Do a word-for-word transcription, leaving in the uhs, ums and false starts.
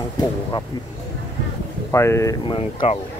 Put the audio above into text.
ปู่ครับ ไปเมืองเก่า